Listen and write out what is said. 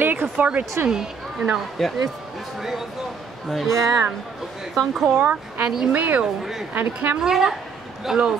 Click for return, you know. Yeah. Nice. Yeah. Phone call and email and camera. Look.